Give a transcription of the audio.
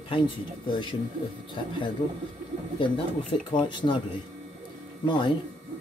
Painted version of the tap handle, then that will fit quite snugly. Mine